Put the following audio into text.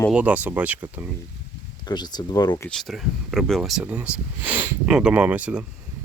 Молода собачка, там їй, кажеться, 2 роки чи 3, прибилася до нас. Ну, до мами сюди.